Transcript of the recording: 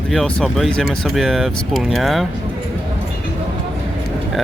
Dwie osoby i zjemy sobie wspólnie.